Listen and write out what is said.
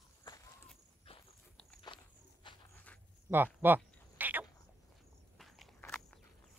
ಬಾ ಬಾ.